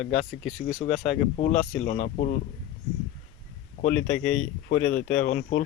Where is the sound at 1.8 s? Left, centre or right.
Left.